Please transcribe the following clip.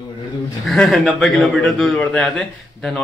90 kilometre दूर पड़ता है यहाँ से।